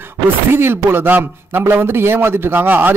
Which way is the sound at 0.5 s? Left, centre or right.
Right.